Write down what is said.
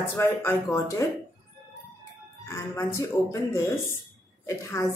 That's why I got it. And once you open this, it has